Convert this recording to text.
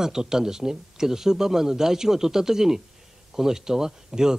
ン取ったんですね。けどスーパーマンの第1号を取った時に、この人は病